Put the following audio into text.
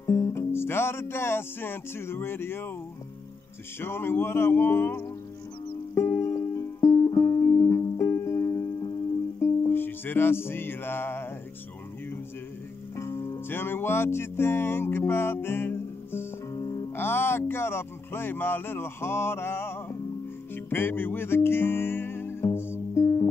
Started dancing to the radio to show me what I want. She said, I see you like soul music. Tell me what you think about this. I got up and played my little heart out. She paid me with a kiss.